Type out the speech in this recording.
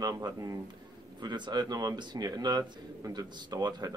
Hatten, wird jetzt alles nochmal ein bisschen geändert und das dauert halt.